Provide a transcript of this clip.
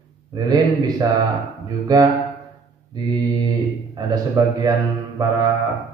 Lilin bisa juga ada sebagian para